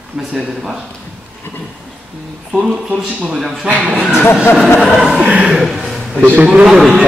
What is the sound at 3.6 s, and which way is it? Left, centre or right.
Speech, right.